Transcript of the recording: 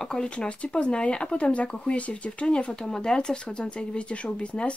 Okoliczności poznaje, a potem zakochuje się w dziewczynie, fotomodelce, wschodzącej gwieździe show biznesu.